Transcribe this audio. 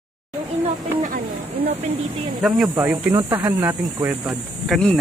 Yung inopen na ano, inopen dito yun. Alam nyo ba, yung pinuntahan natin kuweba kanina,